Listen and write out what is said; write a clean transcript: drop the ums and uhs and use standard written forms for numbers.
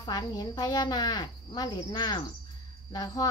ฝันเห็นพญานาคมาเล่นน้ำ แล้วฮ้